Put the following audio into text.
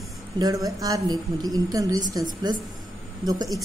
Divide by R net म्हणजे internal resistance plus जो काही.